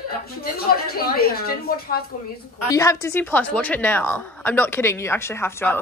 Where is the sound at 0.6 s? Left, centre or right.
Left.